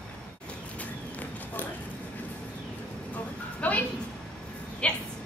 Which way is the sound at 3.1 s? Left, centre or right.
Centre.